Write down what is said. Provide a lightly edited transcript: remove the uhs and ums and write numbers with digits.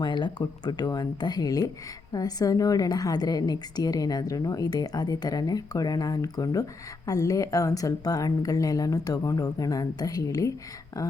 ಎಲ್ಲ ಕೊಟ್ಬಿಟ್ಟು ಅಂತ ಹೇಳಿ. ಸೊ ನೋಡೋಣ, ಆದರೆ ನೆಕ್ಸ್ಟ್ ಇಯರ್ ಏನಾದ್ರೂ ಅದೇ ಥರನೇ ಕೊಡೋಣ ಅಂದ್ಕೊಂಡು ಅಲ್ಲೇ ಒಂದು ಸ್ವಲ್ಪ ಹಣ್ಣುಗಳನ್ನೆಲ್ಲನೂ ತೊಗೊಂಡು ಹೋಗೋಣ ಅಂತ ಹೇಳಿ.